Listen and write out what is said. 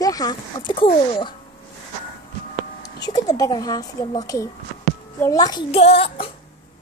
Half of the coal. You get the bigger half, you're lucky. You're lucky girl.